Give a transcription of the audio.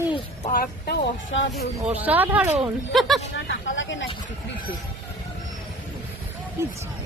পার্কটা অসাধারণ। অসাধারণ। টাকা লাগে না কিছু ফ্রিতে।